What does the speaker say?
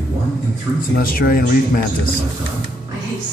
It's an Australian reef mantis.